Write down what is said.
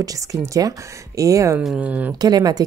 Skincare et quelle est ma technique.